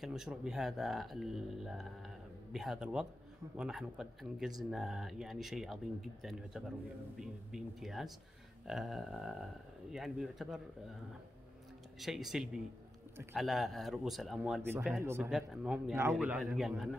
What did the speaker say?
المشروع بهذا الوضع، ونحن قد أنجزنا يعني شيء عظيم جدا يعتبر بامتياز، يعني بيعتبر شيء سلبي على رؤوس الأموال بالفعل، وبالذات أنهم يعني رجال.